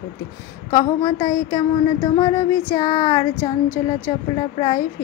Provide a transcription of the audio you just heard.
কহ মাতা এ কেমন তোমার বিচার, চঞ্চলা চপলা প্রায়।